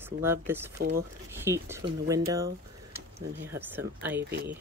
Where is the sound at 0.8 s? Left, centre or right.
Right.